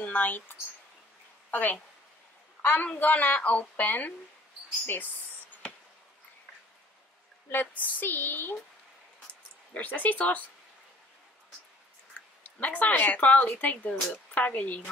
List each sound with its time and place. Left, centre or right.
0.0 s speech: left
1.5 s a woman's voice: left
7.5 s a woman's voice: left
12.4 s a woman's voice: left